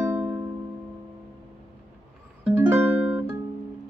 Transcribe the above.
(no speech)